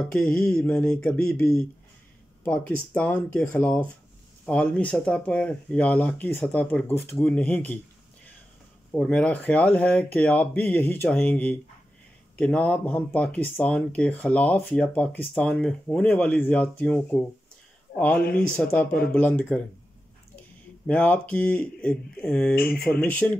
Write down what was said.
के ही मैंने कभी भी पाकिस्तान के ख़िलाफ़ आलमी सतह पर या इलाक़ाई सतह पर गुफ्तगू नहीं की और मेरा ख़्याल है कि आप भी यही चाहेंगी कि ना हम पाकिस्तान के ख़िलाफ़ या पाकिस्तान में होने वाली ज़्यादतियों को आलमी सतह पर बुलंद करें। मैं आपकी इंफॉर्मेशन।